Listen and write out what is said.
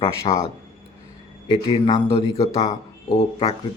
প্রাসাদ। এটির নান্দনিকতা ও প্রাকৃতিক।